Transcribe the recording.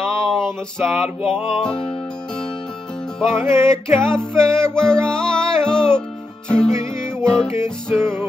On the sidewalk by a cafe where I hope to be working soon.